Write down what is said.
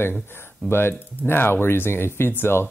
But now we're using a feed cell.